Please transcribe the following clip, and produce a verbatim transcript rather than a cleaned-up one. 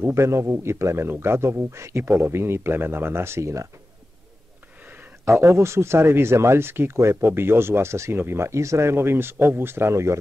Rubenovu i plemenu Gadovu i polovini plemena Manasijina. A ovo su carevi zemaljski koje pobi Jozua sa sinovima Izraelovim s ovu stranu Jordana.